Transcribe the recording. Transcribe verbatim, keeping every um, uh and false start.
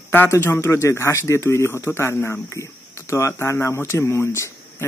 তাঁত যন্ত্র যে ঘাস দিয়ে তৈরি হতো তার নাম কি? তো তার নাম হচ্ছে মুঞ্জ।